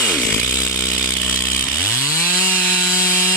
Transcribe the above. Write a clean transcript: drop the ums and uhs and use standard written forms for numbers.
(no speech)